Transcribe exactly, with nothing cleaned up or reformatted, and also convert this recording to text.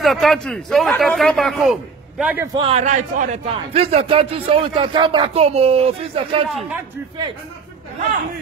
The country so we can come back home. Begging for our rights all the time. Fix the country so we can come back home. Oh, fix the country. Country fix. Now.